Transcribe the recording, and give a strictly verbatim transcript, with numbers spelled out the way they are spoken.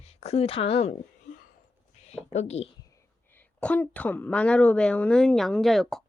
그 다음 여기 퀀텀 만화로 배우는 양자역학.